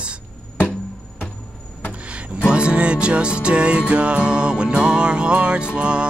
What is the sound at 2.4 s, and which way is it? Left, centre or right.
Music, right.